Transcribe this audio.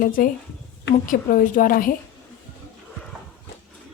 किल्ल्याचे मुख्य प्रवेशद्वार आहे.